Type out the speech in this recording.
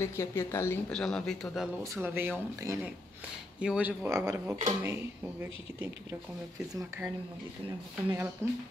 Aqui a pia tá limpa, já lavei toda a louça, lavei ontem, né? E hoje agora eu vou comer, vou ver o que que tem aqui pra comer. Eu fiz uma carne moída, né? Eu vou comer ela com